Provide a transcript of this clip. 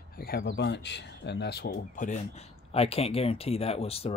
I have a bunch, and that's what we'll put in. I can't guarantee that was the